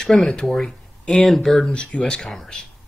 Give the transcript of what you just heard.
Discriminatory and burdens U.S. commerce.